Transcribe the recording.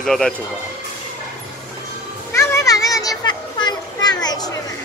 之后再煮吗？那我可以把那个面放回去吗？